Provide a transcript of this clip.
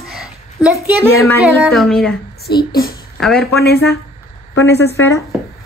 Les tienen Y el manito, mira. Sí. A ver, pon esa. Pon esa esfera.